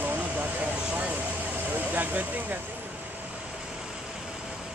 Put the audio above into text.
Blown up, that's all the fireworks. That good thing that's in.